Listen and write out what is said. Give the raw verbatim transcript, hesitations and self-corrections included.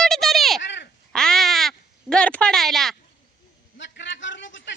थोडी तरी. हा, घर फोडायला. नखरा करू नको.